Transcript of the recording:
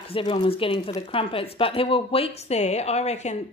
Because everyone was getting for the crumpets. But there were weeks there, I reckon.